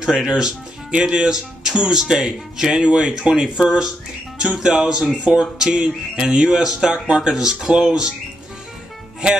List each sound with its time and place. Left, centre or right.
0.0 s speech: right
2.8 s speech: right